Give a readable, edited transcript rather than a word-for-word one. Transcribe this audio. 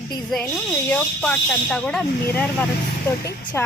Design. Yoke part అంతా కూడా mirror work తోటి.